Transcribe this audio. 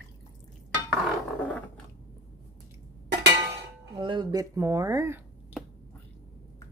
A little bit more.